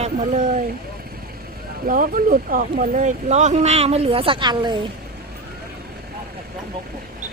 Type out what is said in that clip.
กหมดเลย ล้อก็หลุดออกหมดเลย ล้อข้างหน้าไม่เหลือสักอันเลย